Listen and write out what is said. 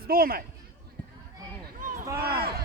Думай.